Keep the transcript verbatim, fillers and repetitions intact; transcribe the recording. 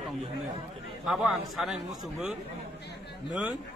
Tongdi hinui abo ang sanai muchungo nwng.